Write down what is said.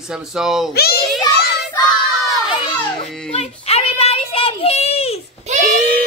Seven Soul. Peace, Seven Soul. Peace. Everybody say peace. Peace.